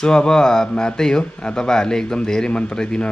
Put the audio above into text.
सो अब त्यही हो, तपाईँहरूले एकदम धेरै मन पराइदिनु।